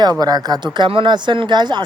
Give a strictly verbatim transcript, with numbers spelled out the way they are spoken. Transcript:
বারাকাতু। কেমন আছেন গাইজ?